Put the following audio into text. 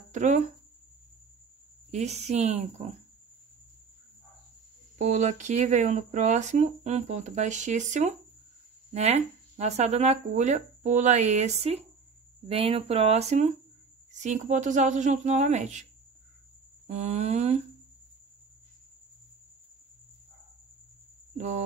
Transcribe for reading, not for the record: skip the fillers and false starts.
4 e 5. Pulo aqui, veio no próximo, um ponto baixíssimo, né? Laçada na agulha, pula esse, vem no próximo, 5 pontos altos junto novamente. 1,